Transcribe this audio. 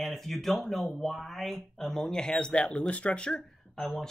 And if you don't know why ammonia has that Lewis structure, I want